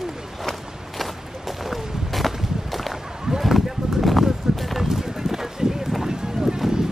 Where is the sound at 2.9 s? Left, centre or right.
Centre.